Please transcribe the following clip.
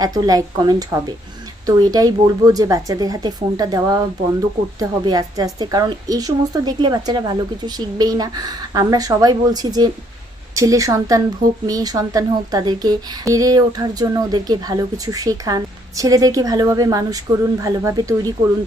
এত like comment হবে। তো এটাই বলবো যে বাচ্চাদের হাতে ফোনটা দেওয়া বন্ধ করতে হবে আস্তে আস্তে, কারণ এই সমস্ত দেখলে বাচ্চারা ভালো কিছু শিখবেই না। আমরা সবাই বলছি যে ছেলে সন্তান হোক মেয়ে সন্তান হোক, তাদেরকে বেড়ে ওঠার জন্য ওদেরকে ভালো কিছু শেখান, ছেলেদেরকে ভালোভাবে মানুষ করুন, ভালোভাবে তৈরি করুন।